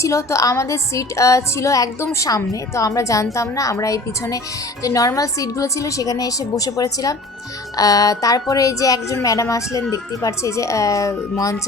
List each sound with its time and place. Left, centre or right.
0.0 s a woman's voice: left